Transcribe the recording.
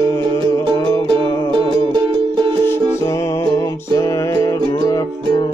Of love. Some sad reference.